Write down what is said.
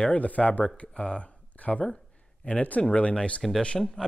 There, the fabric cover, and it's in really nice condition. I